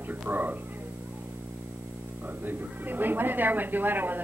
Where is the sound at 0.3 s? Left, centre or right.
Right.